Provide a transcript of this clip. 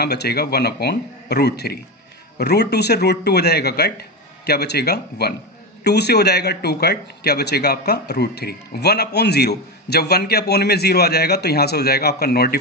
बचेगा 1 upon root 3। Root 2 से root 2 हो जाएगा कट, क्या बचेगा 1, 2 से हो जाएगा 2 कट, क्या बचेगा आपका रूट 3। 1 अपॉन 0, जब 1 के अपॉन में 0 आ जाएगा तो यहाँ से हो जाएगा आपका नॉट।